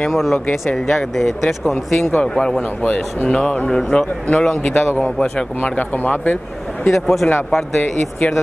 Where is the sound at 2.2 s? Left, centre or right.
Centre.